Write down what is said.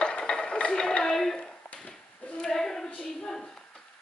This here now is a record of achievement.